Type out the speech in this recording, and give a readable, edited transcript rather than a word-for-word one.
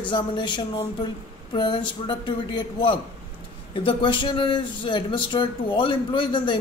Examination on parents' productivity at work. If the questionnaire is administered to all employees, then the